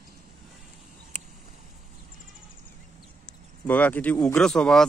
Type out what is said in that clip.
बघा किती उग्र स्वभावाचा.